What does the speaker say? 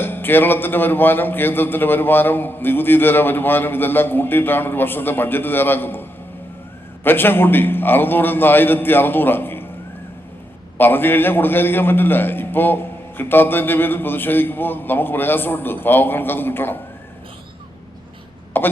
കേരളത്തിന്റെ വരുമാനം, കേന്ദ്രത്തിന്റെ വരുമാനം, നികുതിതര വരുമാനം, ഇതെല്ലാം കൂട്ടിയിട്ടാണ് ഒരു വർഷത്തെ ബഡ്ജറ്റ് തയ്യാറാക്കുന്നത്. പെൻഷൻ കൂട്ടി 600-ൽ നിന്ന് 1600 ആക്കി. പറഞ്ഞു കഴിഞ്ഞാൽ കൊടുക്കാതിരിക്കാൻ പറ്റില്ല. ഇപ്പോ കിട്ടാത്തതിന്റെ പേരിൽ പ്രതിഷേധിക്കുമ്പോൾ നമുക്ക് പ്രയാസമുണ്ട്. പാവങ്ങൾക്ക് അത് കിട്ടണം. അപ്പൊ.